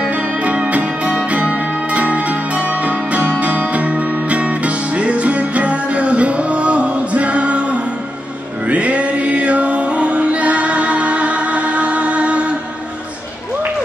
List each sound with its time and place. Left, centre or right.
0.0 s music: right